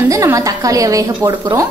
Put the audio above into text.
வந்து நம்ம தக்காளியை வேக போட போகிறோம்.